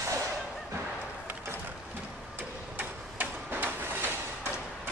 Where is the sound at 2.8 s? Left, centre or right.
Right.